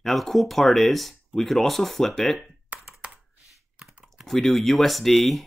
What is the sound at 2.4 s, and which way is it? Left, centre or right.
Computer keyboard, right.